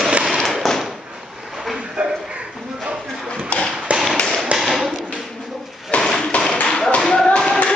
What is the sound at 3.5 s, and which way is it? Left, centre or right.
Tap, left.